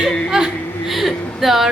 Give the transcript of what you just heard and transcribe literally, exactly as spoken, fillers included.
The.